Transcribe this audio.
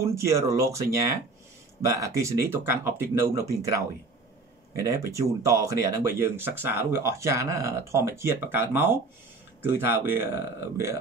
នជារលកសញ្ញា បាទ អគ្គិសនីទៅកាន់ optic nerve នៅពីក្រោយ ឃើញទេ? បញ្ជូនតគ្នាអាហ្នឹង បើយើងសិក្សាវាអស្ចារ្យណា ធម្មជាតិបង្កើតមកគឺថាវា